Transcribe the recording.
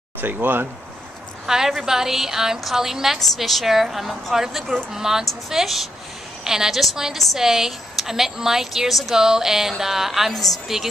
Take one. Hi everybody, I'm Colleen Max Fisher. I'm a part of the group Montlefish, and I just wanted to say I met Mike years ago, and I'm his biggest